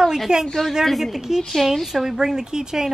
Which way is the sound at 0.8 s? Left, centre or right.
Centre.